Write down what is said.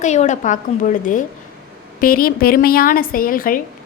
பார்க்கும் பொழுது பெருமையான செயல்கள்.